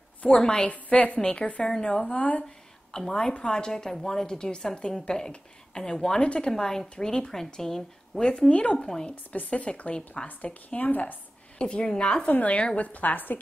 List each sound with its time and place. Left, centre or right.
0.4 s a woman's voice: centre
2.4 s a woman's voice: centre
6.5 s a woman's voice: centre
8.2 s a woman's voice: centre
8.7 s a woman's voice: centre
9.1 s a woman's voice: left
11.5 s a woman's voice: left
12.3 s a woman's voice: left